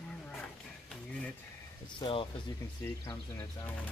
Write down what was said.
Alright, the unit itself, as you can see, comes in its own